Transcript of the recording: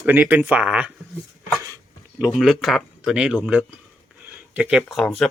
ตัวนี้เป็นฝา หลุมลึกครับ ตัวนี้หลุมลึก จะเก็บของเสื้อ